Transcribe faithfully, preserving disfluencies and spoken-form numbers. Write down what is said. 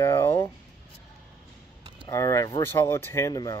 All right, Reverse Holo Tandemaus.